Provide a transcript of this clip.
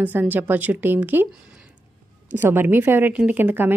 అని చెప్పొచ్చు టీంకి. సో మరి మీ ఫేవరెట్ అండి కింద కమెంట్.